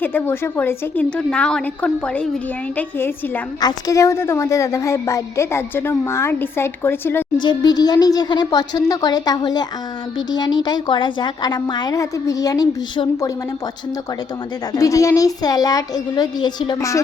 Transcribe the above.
খেতে বসে পড়েছে, কিন্তু না, অনেকক্ষণ পরেই বিরিয়ানিটা খেয়েছিলাম। আজকে যেহেতু তোমাদের দাদাভাইয়ের বার্থডে, তার জন্য মা ডিসাইড করেছিল যে বিরিয়ানি যেখানে পছন্দ করে তাহলে বিরিয়ানিটাই করা যাক। আর মায়ের হাতে বিরিয়ানি ভীষণ পরিমাণে পছন্দ করে তোমাদের দাদা। বিরিয়ানি, স্যালাড এগুলো দিয়েছিল মা।